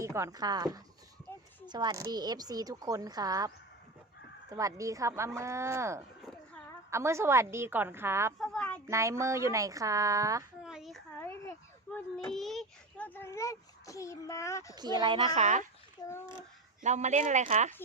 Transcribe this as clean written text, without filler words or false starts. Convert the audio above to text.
ก่อนค่ะ สวัสดี FC ทุกคนครับ สวัสดีครับอาเมอร์ อาเมอร์สวัสดีก่อนครับ สวัสดี นายเมอร์อยู่ไหนคะ สวัสดีค่ะวันนี้เราจะเล่นขี่ม้า ขี่อะไรนะคะ เรามาเล่นอะไรคะ